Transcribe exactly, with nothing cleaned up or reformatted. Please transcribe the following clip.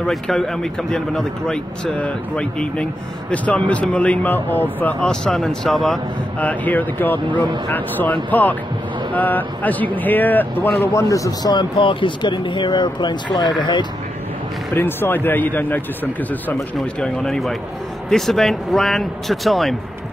Red Coat, and we come to the end of another great, uh, great evening. This time Muslim Merlima of uh, Asan and Sabah uh, here at the Garden Room at Syon Park. Uh, as you can hear, the one of the wonders of Syon Park is getting to hear aeroplanes fly overhead, but inside there you don't notice them because there's so much noise going on anyway. This event ran to time.